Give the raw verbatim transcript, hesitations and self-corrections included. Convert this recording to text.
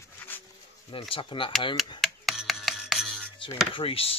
And then tapping that home to increase.